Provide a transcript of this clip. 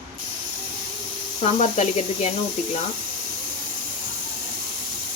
சாம்பார் தாளிக்கிறதுக்கு எண்ணெய் ஊற்றிக்கலாம்.